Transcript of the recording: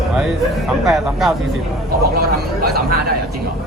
138 39 40 เขาบอกเราทำ135ได้เหรอจริงเหรอ?